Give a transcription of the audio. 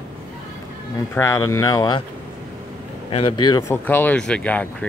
I'm proud of Noah and the beautiful colors that God created.